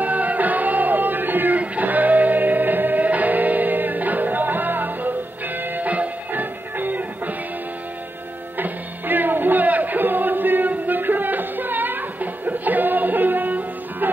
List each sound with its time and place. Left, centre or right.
0.0 s music: right
8.5 s music: right